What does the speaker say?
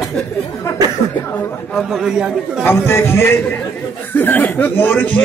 अब देखिए मोर की।